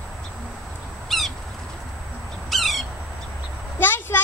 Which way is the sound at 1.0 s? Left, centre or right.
Centre.